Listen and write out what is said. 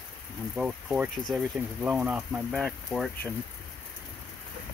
On both porches, everything's blown off my back porch, and